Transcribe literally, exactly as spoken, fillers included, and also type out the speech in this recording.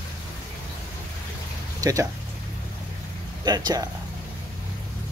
Caca. Caca.